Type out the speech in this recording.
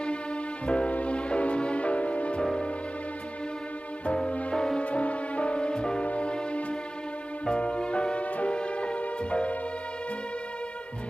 (no speech)